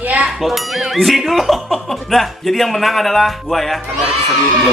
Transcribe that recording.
Iya, wakilin. Di sini dulu. Udah, jadi yang menang adalah gua ya, karena Ricis tadi belum.